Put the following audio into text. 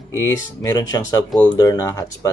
is meron siyang subfolder na hotspot.